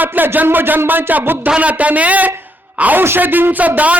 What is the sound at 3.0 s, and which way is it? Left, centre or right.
Speech, right.